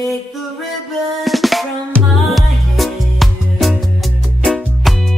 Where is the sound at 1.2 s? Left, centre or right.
Centre.